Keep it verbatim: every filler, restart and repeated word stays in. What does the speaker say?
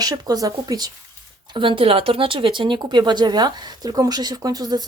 Szybko zakupić wentylator. Znaczy wiecie, nie kupię badziewia, tylko muszę się w końcu zdecydować.